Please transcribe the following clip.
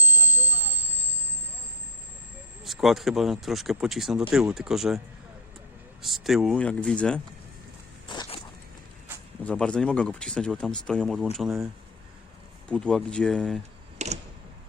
Skład chyba troszkę pocisnął do tyłu, tylko że z tyłu, jak widzę, za bardzo nie mogę go pocisnąć, bo tam stoją odłączone pudła, gdzie